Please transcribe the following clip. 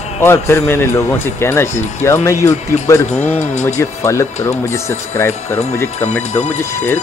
और फिर मैंने लोगों से कहना शुरू किया, मैं यूट्यूबर हूँ, मुझे फॉलो करो, मुझे सब्सक्राइब करो, मुझे कमेंट दो, मुझे शेयर।